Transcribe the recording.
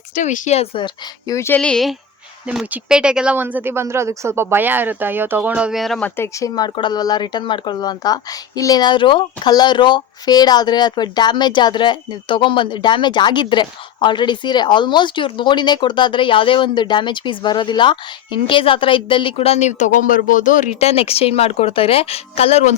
Next ವಿಷಯ sir, usually ನಿಮ್ಗೆ ಚಿಕ್ಕಪೇಟೆಗೆಲ್ಲ ಒಂದ್ಸತಿ ಬಂದರೂ ಅದಕ್ಕೆ ಸ್ವಲ್ಪ ಭಯ ಇರುತ್ತೆ, ಅಯ್ಯೋ ತೊಗೊಂಡೋದ್ವಿ ಅಂದರೆ ಮತ್ತೆ ಎಕ್ಸ್ಚೇಂಜ್ ಮಾಡ್ಕೊಡಲ್ವಲ್ಲ, ರಿಟರ್ನ್ ಮಾಡ್ಕೊಡಲ್ವ ಅಂತ. ಇಲ್ಲೇನಾದರೂ ಕಲರು ಫೇಡ್ ಆದರೆ ಅಥವಾ ಡ್ಯಾಮೇಜ್ ಆದರೆ, ನೀವು ತೊಗೊಂಬಂದು ಡ್ಯಾಮೇಜ್ ಆಗಿದ್ದರೆ ಆಲ್ರೆಡಿ ಸೀರೆ ಆಲ್ಮೋಸ್ಟ್ ಇವ್ರು ನೋಡಿನೇ ಕೊಡ್ತಾ ಇದ್ರೆ ಯಾವುದೇ ಒಂದು ಡ್ಯಾಮೇಜ್ ಪೀಸ್ ಬರೋದಿಲ್ಲ. ಇನ್ ಕೇಸ್ ಆ ಥರ ಇದ್ದಲ್ಲಿ ಕೂಡ ನೀವು ತೊಗೊಂಬರ್ಬೋದು, ರಿಟರ್ನ್ ಎಕ್ಸ್ಚೇಂಜ್ ಮಾಡಿಕೊಡ್ತಾರೆ. ಕಲರ್ ಒಂದು.